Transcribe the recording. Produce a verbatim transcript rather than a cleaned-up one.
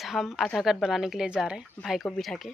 हम आधार कार्ड बनाने के लिए जा रहे हैं भाई को बिठा के।